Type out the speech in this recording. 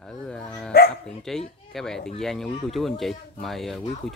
Ở ấp Thiện Trí, Cái Bè, Tiền Giang nha quý cô chú anh chị. Mời quý cô chú.